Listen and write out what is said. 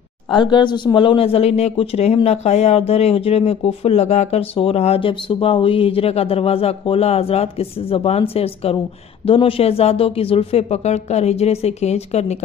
अलगर्ज़ उस मलऊन अज़ली ने कुछ रहम न खाया और दरे हुजरे में कुफ़्ल लगाकर सो रहा। जब सुबह हुई, हिजरे का दरवाज़ा खोला। हज़रात किस ज़बान से अर्ज़ करूँ, दोनों शहज़ादों की जुल्फ़ें पकड़ कर हिजरे से खींच कर निकाल।